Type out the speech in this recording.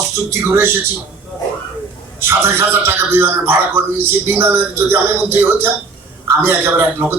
চুক্তি করে এসেছি, 27,000 টাকা বিমানের ভাড়া করে নিয়েছি। বিমানের যদি আমি মন্ত্রী হতাম, আমি একেবারে 1 লক্ষ।